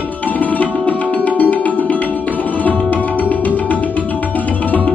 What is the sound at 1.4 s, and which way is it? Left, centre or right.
Tabla, left.